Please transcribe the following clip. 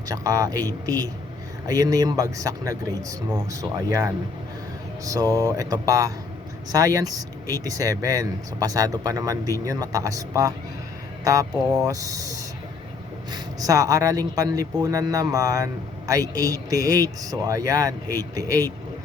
Tsaka 80. Ayun na yung bagsak na grades mo. So, ayan. So, ito pa. Science, 87. So, pasado pa naman din yun. Mataas pa. Tapos, sa araling panlipunan naman ay 88. So, ayan, 88.